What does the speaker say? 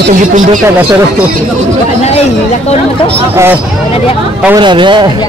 Itong gipundo ka, nasa ro. Na ay, lakaw naman to. Ah, wala diya.